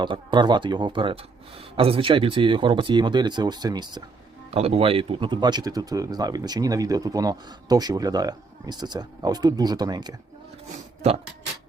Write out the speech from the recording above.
Отак, прорвати його вперед. А зазвичай біль цієї хвороба цієї моделі — це ось це місце. Але буває і тут. Ну, тут бачите, тут, не знаю, видно чи ні на відео, тут воно товще виглядає місце це. А ось тут дуже тоненьке. Так.